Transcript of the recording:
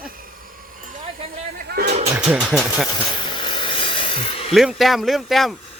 ย้อยแข็งแรงไหมครับ ลืมแต้มลืมแต้ม